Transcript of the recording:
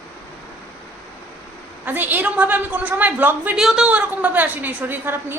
আজ এরকমভাবে আমি কোনো সময় ব্লগ ভিডিওতেও এরকমভাবে আসিনি শরীর খারাপ নিয়ে।